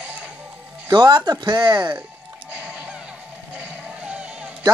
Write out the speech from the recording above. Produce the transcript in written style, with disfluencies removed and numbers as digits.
Go out the pit.